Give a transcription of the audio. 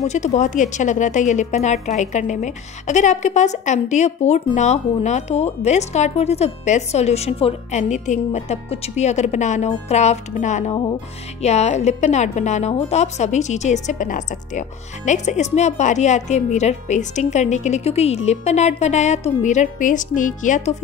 मुझे तो बहुत ही अच्छा लग रहा था ये लिप्पन आर्ट ट्राई करने में। अगर आपके पास MDF board ना हो ना तो waste cardboard is the best solution for anything. मतलब कुछ भी अगर बनाना हो, क्राफ्ट बनाना हो या लिप्पन आर्ट बनाना हो तो आप सभी चीज़ें इससे बना सकते हो। नेक्स्ट इसमें अब बारी आती है मिरर पेस्टिंग करने के लिए, क्योंकि लिप्पन आर्ट बनाया तो मिरर पेस्ट नहीं किया तो फिर